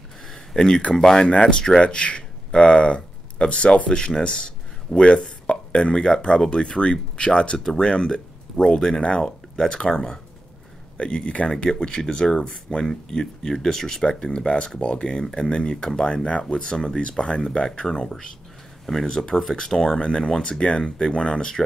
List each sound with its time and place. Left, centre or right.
0.3 s a sound: centre
1.1 s speech: left
7.7 s speech: left
9.8 s speech: left
11.6 s speech: left
14.0 s speech: left
15.8 s speech: centre
20.6 s speech: left